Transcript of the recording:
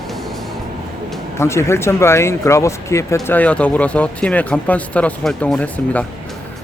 당시 헬첸바인, 그라보스키, 페짜이와 더불어서 팀의 간판 스타로서 활동을 했습니다.